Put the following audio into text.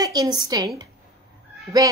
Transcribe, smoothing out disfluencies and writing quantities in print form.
Instant when